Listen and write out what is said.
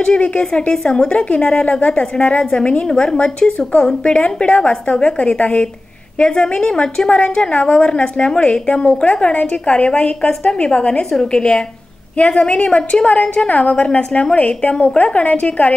उपजीविकेसाठी समुद्र किनाऱ्यालगत असणाऱ्या जमिनींवर मच्छी सुकवून पिढ्यानपिढ्या वास्तव्य करीत आहेत. या जमिनी मच्छीमारांच्या नावावर नसल्यामुळे त्या मोकळ्या करण्याची कार्यवाही कस्टम विभागाने सुरू केली आहे. या जमिनी मच्छीमारांच्या नावावर नसल्यामुळे त्या मोकळ्या करण्याची.